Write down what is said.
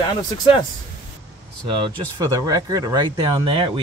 Sound of success. So just for the record, right down there, we